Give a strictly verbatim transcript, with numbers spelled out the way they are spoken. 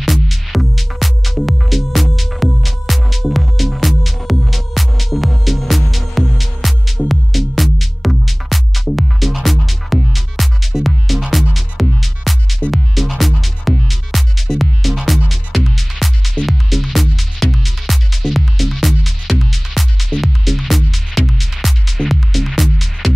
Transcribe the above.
(no speech)